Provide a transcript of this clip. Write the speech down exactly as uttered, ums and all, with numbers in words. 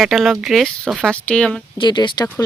Catalogue dress. So ফার্স্টেই যে ড্রেসটা খুলে।